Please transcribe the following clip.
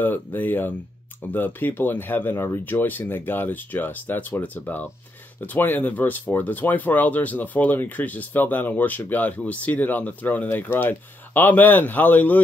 The people in heaven are rejoicing that God is just. That's what it's about. And then verse 4, the 24 elders and the four living creatures fell down and worshiped God who was seated on the throne, and they cried, Amen, hallelujah.